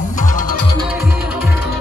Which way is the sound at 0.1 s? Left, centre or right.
Left.